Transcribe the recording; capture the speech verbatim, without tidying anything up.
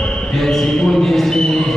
Пять секунд действия.